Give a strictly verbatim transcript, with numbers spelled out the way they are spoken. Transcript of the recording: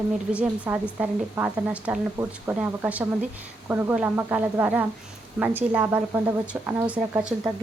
మీరు విజయం సాధిస్తారండి. పాత నష్టాలను పూడ్చుకునే అవకాశం ఉంది. కొనుగోలు అమ్మకాల ద్వారా మంచి లాభాలు పొందవచ్చు. అనవసర ఖర్చులు తగ్గి.